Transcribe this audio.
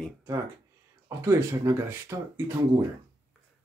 Tak. O tu jeszcze nagrać to i tą górę.